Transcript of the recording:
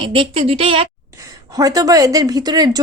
দেখতে দুইটাই এক, হয়তোবা এদের ভিতরে।